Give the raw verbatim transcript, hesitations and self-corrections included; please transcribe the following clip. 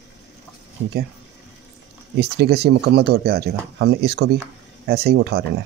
ठीक है। इस तरीके से मुकम्मल तौर पे आ जाएगा। हमने इसको भी ऐसे ही उठा लेना है।